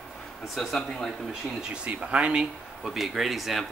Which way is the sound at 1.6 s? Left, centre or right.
Centre.